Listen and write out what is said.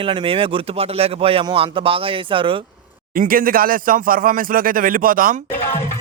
మేమే గుర్తుపట్టలేకపోయాము, అంత బాగా చేశారు. ఇంకెందుకు ఆలస్యం, పర్ఫార్మెన్స్ లోకి అయితే వెళ్ళిపోదాం.